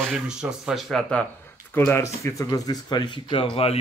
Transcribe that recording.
Mistrzostwa Świata w kolarstwie, co go zdyskwalifikowali.